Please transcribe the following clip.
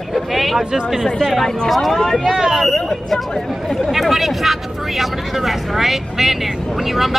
Okay? I was just gonna say, oh yeah. Everybody count to three. I'm gonna do the rest, all right? Landon, when you run back.